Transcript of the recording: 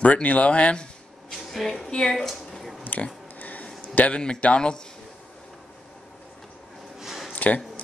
Brittany Lohan? Here. Okay. Devin McDonald? Okay.